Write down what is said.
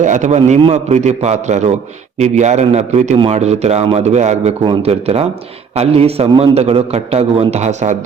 ಅಥವಾ ನಿಮ್ಮ ಪ್ರೀತಿ ಪಾತ್ರರು, ನೀವು ಯಾರನ್ನ ಪ್ರೀತಿ ಮಾಡಿರ್ತೀರ, ಮದುವೆ ಆಗಬೇಕು ಅಂತಿರ್ತೀರ, ಅಲ್ಲಿ ಸಂಬಂಧಗಳು ಕಟ್ಟಾಗುವಂತಹ ಸಾಧ್ಯತೆ.